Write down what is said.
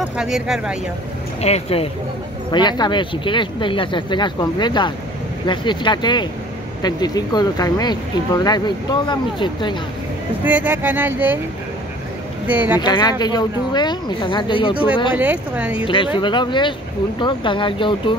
Javier Carballo. Eso es. Pues ya sabes, si quieres ver las escenas completas, regístrate, 25 euros al mes y podrás ver todas mis escenas. Suscríbete al canal de la Mi canal de YouTube, mi canal de YouTube, ¿cuál es tu canal de YouTube? www.canalyoutube.